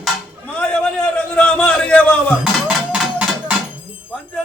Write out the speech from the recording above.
மாயவனே ரகுராமா அருகே பாபா. பஞ்ச.